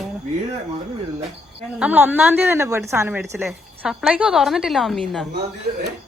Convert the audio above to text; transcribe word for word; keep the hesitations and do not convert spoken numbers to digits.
വീഴ മറിഞ്ഞു വീഴല്ലേ. നമ്മൾ ഒന്നാം തീയതി തന്നെ പോയിട്ട് സാധനം മേടിച്ചില്ലേ? സപ്ലൈക്കോ തുറന്നിട്ടില്ല മമ്മി ഇന്ന്. ഒന്നാം തീയതി ഏ?